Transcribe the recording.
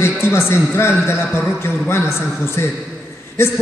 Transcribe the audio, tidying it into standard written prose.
Directiva Central de la Parroquia Urbana San José. Es